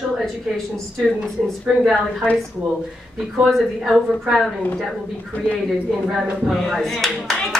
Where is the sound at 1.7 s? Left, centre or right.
Centre.